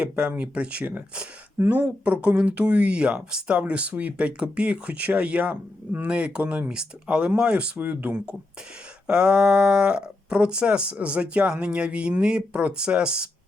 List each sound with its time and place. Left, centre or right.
0.0 s speech: centre
1.5 s speech: right; by 13.3 s centre